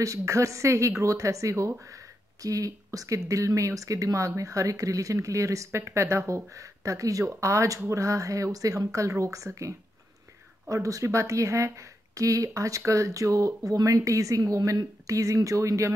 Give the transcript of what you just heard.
घर से ही ग्रोथ ऐसी हो कि उसके दिल में, उसके दिमाग में हर एक रिलीजन के लिए रिस्पेक्ट पैदा हो, ताकि जो आज हो रहा है उसे हम कल रोक सकें। और दूसरी बात यह है कि आजकल जो वुमेन टीजिंग जो इंडिया में।